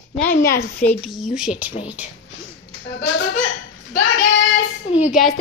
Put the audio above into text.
Now I'm not afraid to use it, mate. Bye, guys! You guys.